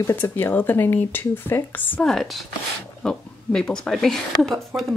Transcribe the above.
Bits of yellow that I need to fix, but oh, Maple spied me. But for the